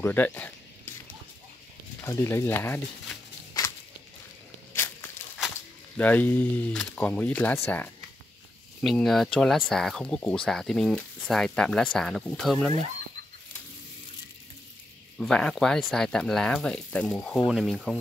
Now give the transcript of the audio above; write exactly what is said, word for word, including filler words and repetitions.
Rồi đấy. Thôi đi lấy lá đi. Đây, còn một ít lá sả. Mình uh, cho lá sả, không có củ sả thì mình xài tạm lá sả nó cũng thơm lắm nhé. Vã quá thì xài tạm lá vậy, tại mùa khô này mình không.